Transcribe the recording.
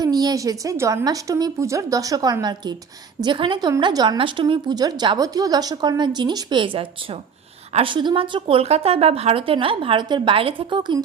নিয়ে এসেছে জন্মাষ্টমী পুজোর দশকর্মার কিট, যেখানে তোমরা জন্মাষ্টমী পুজোর যাবতীয় দশকর্মার জিনিস পেয়ে যাচ্ছ। আর শুধুমাত্র কলকাতায় বা ভারতে নয়, ভারতের বাইরে থেকেও কিন্তু।